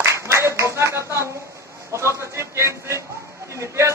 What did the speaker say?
मैं ये घोषणा करता हूँ बतौर सचिव केएन सिंह कि नितेश।